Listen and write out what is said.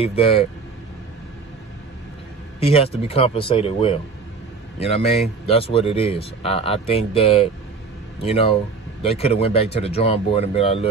That he has to be compensated well. You know what I mean? That's what it is. I think that, you know, they could have went back to the drawing board and be like, look,